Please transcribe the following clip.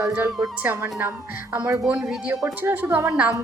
জল করছে আমার নাম। আমার বোন ভিডিও করছিল, শুধু আমার নাম।